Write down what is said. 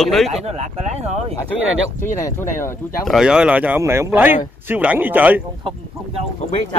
Đi. Nó lạc ta lấy thôi. À, xuống dưới này, xuống dưới này, xuống đây rồi chú cháu. Trời ơi là cho ông này ông lấy siêu đẳng gì trời. Không biết sao.